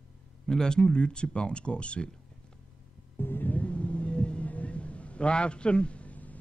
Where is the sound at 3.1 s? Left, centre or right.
Left.